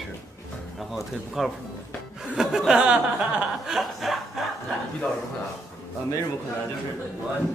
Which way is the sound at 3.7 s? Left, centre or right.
Centre.